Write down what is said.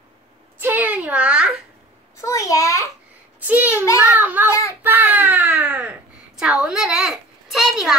채윤이와 소희의 집먹방. 자, 오늘은 체리와